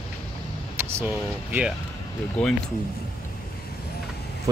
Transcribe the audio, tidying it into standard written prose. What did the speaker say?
So yeah, we're going to.